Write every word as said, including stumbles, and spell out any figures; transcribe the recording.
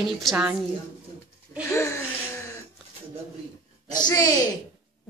Přání. Tři.